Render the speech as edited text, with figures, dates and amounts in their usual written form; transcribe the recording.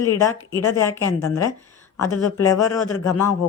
ಇಡೋದು ಯಾಕೆ ಅಂತಂದರೆ ಅದ್ರದ್ದು ಫ್ಲೇವರು, ಅದ್ರ ಘಮ.